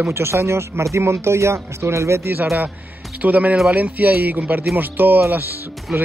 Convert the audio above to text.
Muchos años. Martín Montoya estuvo en el Betis, ahora estuvo también en el Valencia y compartimos todos los